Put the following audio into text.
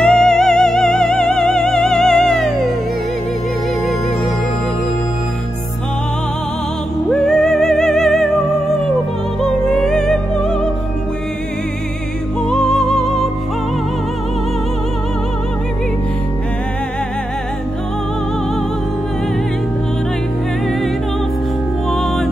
Somewhere over the rainbow, way up high, and the land that I heard of.